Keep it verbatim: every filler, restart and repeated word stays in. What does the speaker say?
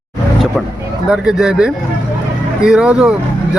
చెప్పండి. అందరికీ జై భీమ్. ఈరోజు.